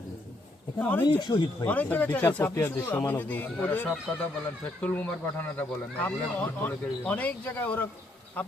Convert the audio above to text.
এখানে অনেক শহীদ হয়েছে। অনেক জায়গায় চালিয়েছে। আপনি বিচার প্রক্রিয়া দৃশ্যমান সব কথা বলেন, পেট্রোল বোমার ঘটনাটা বলেন, অনেক জায়গায় ওরা।